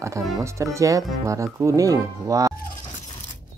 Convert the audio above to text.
Ada Monster Jam warna kuning. Wow.